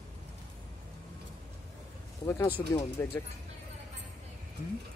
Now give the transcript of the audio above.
तपाईँ कहाँ सुत्ने भन्नु त एक्ज्याक्ट?